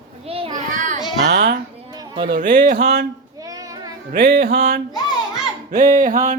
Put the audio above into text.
হ্যাঁ, বলো রেহান, রেহান, রেহান।